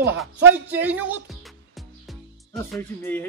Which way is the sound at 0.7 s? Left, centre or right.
Centre.